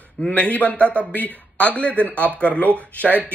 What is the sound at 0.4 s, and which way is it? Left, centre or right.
Speech, left.